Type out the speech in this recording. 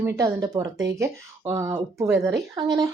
അതിന്റെ പുറത്തേക്ക് ഉപ്പ് വെതറി അങ്ങനെ.